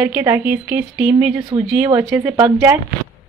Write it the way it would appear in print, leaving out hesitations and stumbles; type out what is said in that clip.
करके, ताकि इसके स्टीम में जो सूजी है वो अच्छे से पक जाए।